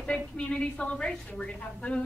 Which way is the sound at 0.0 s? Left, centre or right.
Left.